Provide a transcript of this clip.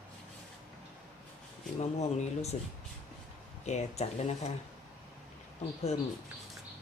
มะม่วงนี้รู้สึก แก่จัดแล้วนะคะ ต้องเพิ่ม